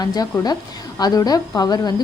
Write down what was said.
கூட அதோட பவர் வந்து.